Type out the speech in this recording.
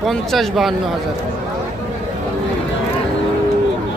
50-52 হাজার।